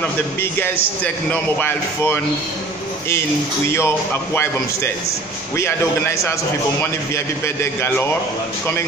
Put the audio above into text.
Of the biggest Tecno mobile phone in Uyo, Akwa Ibom State. We are the organizers of Ibom Money VIP Birthday Galore coming.